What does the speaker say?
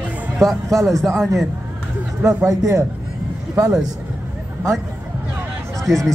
Fellas, the onion. Look right there. Fellas. Excuse me.